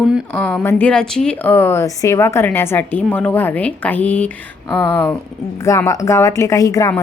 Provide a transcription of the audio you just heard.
मंदिराची सेवा करण्यासाठी मनोभावे काही गावातले काही.